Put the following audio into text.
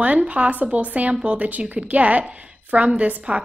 One possible sample that you could get from this population.